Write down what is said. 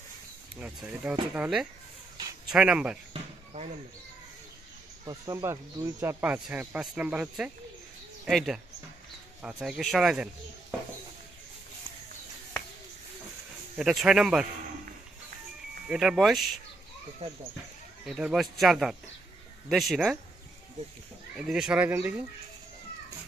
আচ্ছা, এটা হচ্ছে তাহলে 6 নাম্বার। 5 নাম্বার, 2, 4, 5, হ্যাঁ 5 নাম্বার হচ্ছে এইটা। আচ্ছা, একে সরাই দেন। এটা 6 নাম্বার। এটার বয়স? এটার বয়স 4 দাঁত। দেশি না? এদিকে সরাই দেন দেখি।